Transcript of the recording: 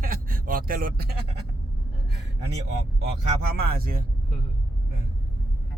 ออกแต่รถ อันนี้ออกค่าพามาซื่อ เออ